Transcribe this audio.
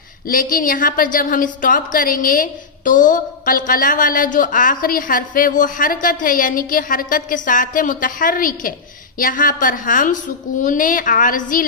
लेकिन यहाँ पर जब हम स्टॉप करेंगे तो क़लक़ला वाला जो आखिरी हर्फ है वो हरकत है, यानी कि हरकत के साथ है, मुतहर्रिक है। यहाँ पर हम सुकून आर्जी।